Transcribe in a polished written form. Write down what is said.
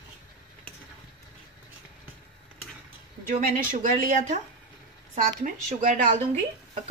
जो मैंने शुगर लिया था साथ में शुगर डाल दूंगी।